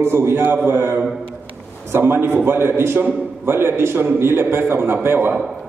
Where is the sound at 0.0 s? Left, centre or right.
Right.